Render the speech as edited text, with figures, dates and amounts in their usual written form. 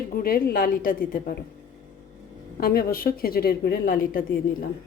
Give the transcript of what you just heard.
গুড়ের লালিটা দিতে পারো। আমি অবশ্য খেজুরের গুড়ের লালিটা দিয়ে নিলাম।